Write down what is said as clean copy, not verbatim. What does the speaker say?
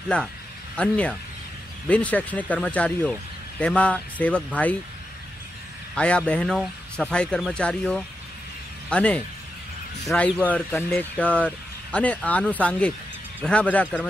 જેટલા અન્ય બિન શૈક્ષણિક કર્મચારીઓ, તેમાં સેવક ભાઈ, આયા બહેનો, સફાઈ કર્મચારીઓ અને ડ્રાઈવર, કંડક્ટર અને આનુષાંગિક ઘણા બધા કર્મ.